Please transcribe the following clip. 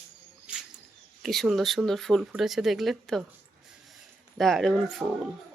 কি সুন্দর সুন্দর ফুল ফুটেছে দেখলেন তো, দারুণ ফুল।